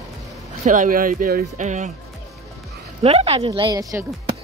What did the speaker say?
I feel like we already been on this air. What if I just lay in sugar?